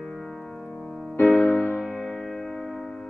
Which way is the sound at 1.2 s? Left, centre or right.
Left.